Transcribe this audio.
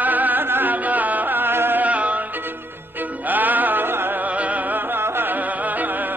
ئەمان.